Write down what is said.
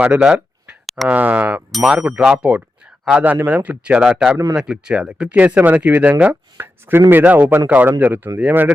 Modular mark drop out, ఆ దాన్ని మనం క్లిక్ చేయాలి. ఆ ట్యాబ్ని మనం క్లిక్ చేయాలి. క్లిక్ చేస్తే మనకి ఈ విధంగా స్క్రీన్ మీద ఓపెన్ కావడం జరుగుతుంది. ఏమంటే